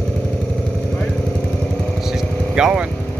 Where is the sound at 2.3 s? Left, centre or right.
Left.